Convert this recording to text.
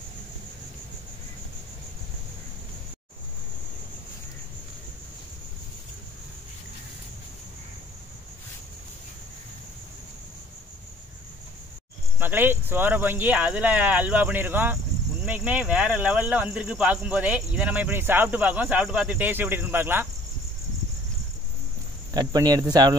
மக்களே, சோறை பொங்கி அதில் அல்வா பண்ணியிருக்கோம். உண்மைக்குமே வேற லெவலில் வந்திருக்கு பார்க்கும்போதே. இதை நம்ம இப்படி சாப்பிட்டு பார்ப்போம். சாப்பிட்டு பார்த்து டேஸ்ட் எப்படி இருக்குன்னு பார்க்கலாம். கட் பண்ணி எடுத்து சாப்பிடலாம்.